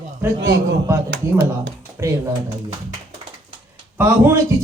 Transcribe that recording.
प्रत्येक रूपात ती मला प्रेरणादायी आहे. पाहून तिचे.